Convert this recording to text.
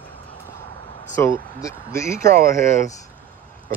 So the e-collar has a